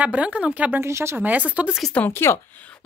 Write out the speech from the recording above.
A branca não, porque a branca a gente acha. Mas essas todas que estão aqui, ó.